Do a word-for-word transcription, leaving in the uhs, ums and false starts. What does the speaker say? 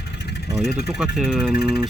어, 얘도 똑같은.